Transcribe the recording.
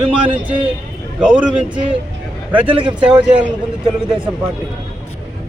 అభిమానించి, గౌరవించి ప్రజలకి సేవ చేయాలనుకుంది తెలుగుదేశం పార్టీ.